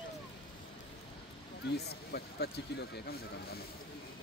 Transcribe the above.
20-25 kilo के कम से कम।